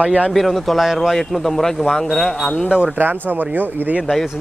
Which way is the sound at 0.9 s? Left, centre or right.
Centre.